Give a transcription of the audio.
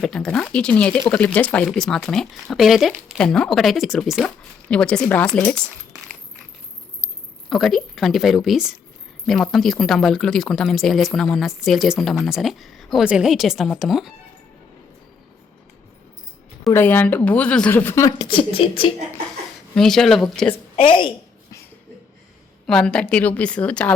పెట్టాం కదా. ఈ చిన్ని అయితే ఒక clip just 5 rupees మాత్రమే. పేరైతే 10, ఒకటైతే 6 రూపీస్. ఇవి వచ్చేసి బ్రాస్లెట్స్, ఒకటి 25 రూపీస్. మేము మొత్తం తీసుకుంటాం, బల్క్లో తీసుకుంటాం. మేము సేల్ చేసుకుంటామన్నా సరే హోల్సేల్గా ఇచ్చేస్తాం మొత్తము. చూడయ్యా అంటే బూజులు దొరకమంటే చి చి చి. మీషోలో బుక్ చేసి ఏయ్ 130 రూపీస్ చాలా.